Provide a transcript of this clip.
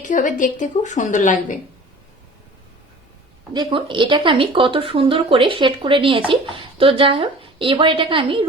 কি হবে, দেখতে খুব সুন্দর লাগবে। দেখুন এটাকে আমি কত সুন্দর করে সেট করে নিয়েছি। তো যাই হোক, এবার এটাকে আমি